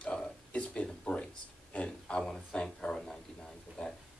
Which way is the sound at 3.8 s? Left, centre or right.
Left.